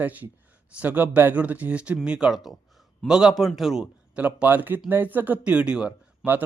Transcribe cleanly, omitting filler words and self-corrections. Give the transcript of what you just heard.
त्याची सगळं बॅकग्राऊंड, त्याची हिस्ट्री मी काढतो. मग आपण ठरवू त्याला पालखीत न्यायचं का तिरडीवर. मात्र.